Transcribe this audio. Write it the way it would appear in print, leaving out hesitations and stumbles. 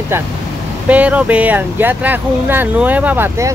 Pero vean, ya trajo una nueva batea.